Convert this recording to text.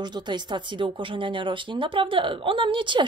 Już do tej stacji do ukorzeniania roślin. Naprawdę ona mnie cieszy.